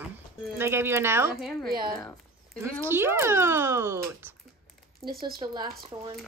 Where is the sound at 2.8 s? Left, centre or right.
Centre.